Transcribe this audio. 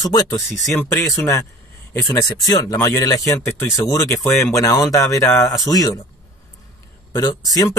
Supuesto, si siempre es una excepción. La mayoría de la gente estoy seguro que fue en buena onda a ver a su ídolo. Pero siempre